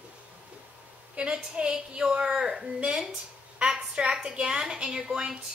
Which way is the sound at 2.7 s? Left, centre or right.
Right.